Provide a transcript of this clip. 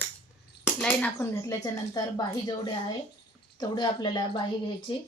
Line आखून घेतल्याच्या नंतर बाही जेवढे आहे तेवढे आपल्याला बाही घ्यायची.